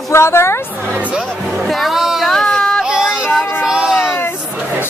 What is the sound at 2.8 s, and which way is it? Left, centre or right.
Child singing, centre.